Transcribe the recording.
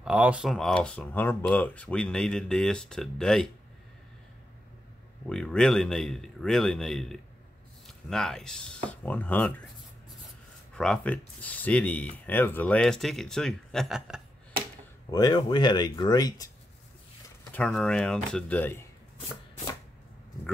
Awesome, awesome. $100. We needed this today. We really needed it. Really needed it. Nice. 100. Profit City. That was the last ticket, too. Well, we had a great turnaround today.